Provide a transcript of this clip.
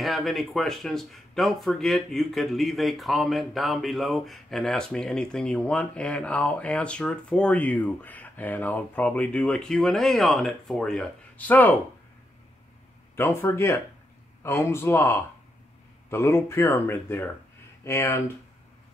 Have any questions, don't forget you could leave a comment down below and ask me anything you want, and I'll answer it for you. And I'll probably do a Q&A on it for you. So, don't forget Ohm's Law, the little pyramid there. And